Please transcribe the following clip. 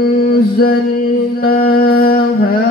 أنزلنا.